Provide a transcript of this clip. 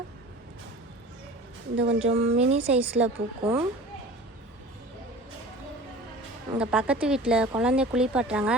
இது கொஞ்சம் மினி சைஸில் பூக்கும். இங்கே பக்கத்து வீட்டில் குழந்தை குளிப்பாட்டுறாங்க.